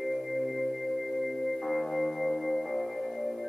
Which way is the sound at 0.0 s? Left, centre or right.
Centre.